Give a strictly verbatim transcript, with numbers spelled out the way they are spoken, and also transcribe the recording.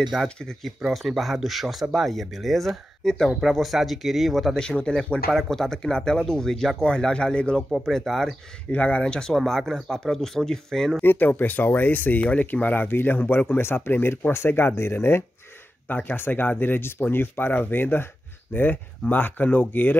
Fica aqui próximo em Barra do Choça, Bahia, beleza? Então, para você adquirir, vou estar deixando o telefone para contato aqui na tela do vídeo. Já corre lá, já liga logo pro proprietário e já garante a sua máquina para produção de feno. Então, pessoal, é isso aí. Olha que maravilha. Vamos embora começar primeiro com a segadeira, né? Tá aqui a segadeira disponível para venda, né? Marca Nogueira.